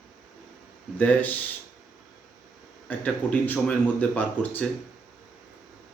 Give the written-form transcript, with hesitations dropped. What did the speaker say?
দেশ একটা কঠিন সময়ের মধ্যে পার করছে।